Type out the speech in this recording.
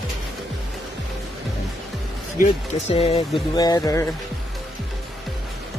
Ayan. It's good kasi good weather.